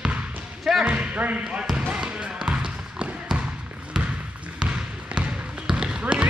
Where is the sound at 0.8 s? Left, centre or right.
Right.